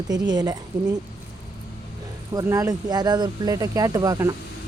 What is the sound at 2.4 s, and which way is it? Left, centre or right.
Speech, centre.